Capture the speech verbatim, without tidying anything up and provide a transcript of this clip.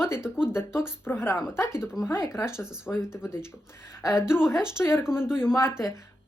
Таку детокс-програму, так, і допомагає краще засвоювати водичку. Е, Друге, що я рекомендую мати.